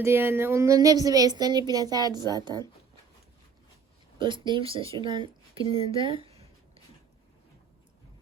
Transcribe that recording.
Yani onların hepsi bir efsane pin eterdi zaten. Göstereyim size şuradan pinini de.